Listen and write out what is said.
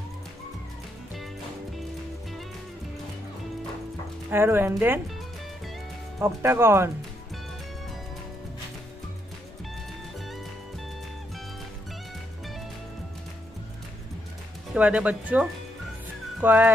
Arrow and then octagon. इसके बाद है बच्चों स्क्वायर।